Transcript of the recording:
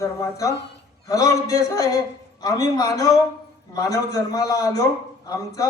धर्माचा खरा उद्देश आहे, आम्ही मानव मानव जन्माला आलो, आमचा.